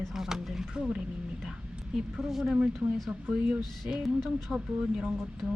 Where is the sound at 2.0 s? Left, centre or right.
Centre.